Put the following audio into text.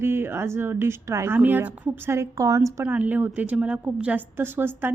आज dish try. आम्ही आज खूप सारे कॉर्न्स पण आणले होते, जे मला खूप जास्त स्वस्त.